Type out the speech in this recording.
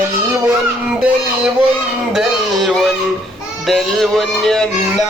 ദൽവുൻ ദൽവുൻ ദൽവുൻ ദൽവുൻ എന്ന.